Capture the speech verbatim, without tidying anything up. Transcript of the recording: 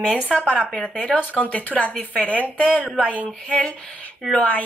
Inmensa para perderos, con texturas diferentes, lo hay en gel, lo hay.